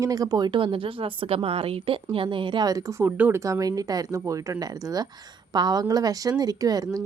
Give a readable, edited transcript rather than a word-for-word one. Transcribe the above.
ഇങ്ങനെയൊക്കെ പോയിട്ട് വന്നിട്ട് ഡ്രസ്സൊക്കെ മാറിയിട്ട് ഞാൻ നേരെ അവർക്ക് ഫുഡ് കൊടുക്കാൻ വേണ്ടിയിട്ടായിരുന്നു പോയിട്ടുണ്ടായിരുന്നത്. പാവങ്ങൾ വിശന്നിരിക്കുമായിരുന്നു.